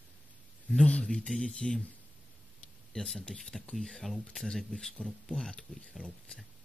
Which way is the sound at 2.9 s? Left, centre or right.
Centre.